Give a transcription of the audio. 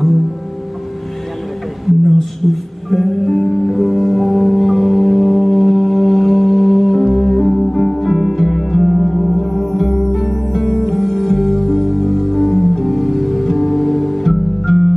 No suppongo.